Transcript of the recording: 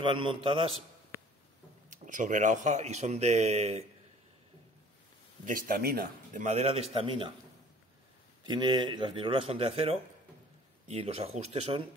Van montadas sobre la hoja y son de estamina, de madera de estamina. Las virolas son de acero y los ajustes son